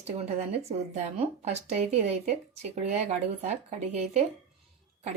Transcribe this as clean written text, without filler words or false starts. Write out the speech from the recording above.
ఉంటుందని చూద్దాము. ఫస్ట్ అయితే ఇదైతే చిక్కుడుకాయ కడుగుతా. కడిగి అయితే.